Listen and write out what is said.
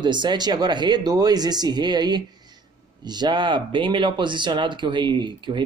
D7 e agora rei 2, esse rei aí já bem melhor posicionado que o rei.